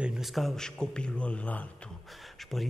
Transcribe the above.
Nu-s ca și copilul ăla altul. Și părinții